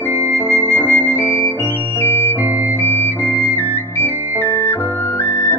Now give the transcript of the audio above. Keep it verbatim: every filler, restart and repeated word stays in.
(no speech)